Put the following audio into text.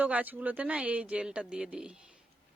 গাছগুলোতে না এই জেলটা দিয়ে দিই।